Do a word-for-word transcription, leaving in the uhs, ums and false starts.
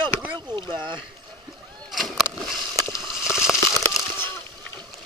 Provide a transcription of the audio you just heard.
Grip on that.